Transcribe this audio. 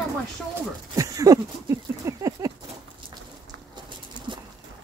On my shoulder.